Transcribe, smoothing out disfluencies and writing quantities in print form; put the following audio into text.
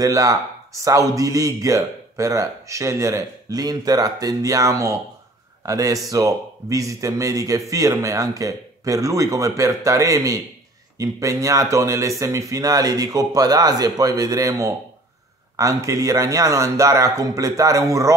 Della Saudi League per scegliere l'Inter. Attendiamo adesso visite mediche e firme anche per lui come per Taremi, impegnato nelle semifinali di Coppa d'Asia, e poi vedremo anche l'iraniano andare a completare un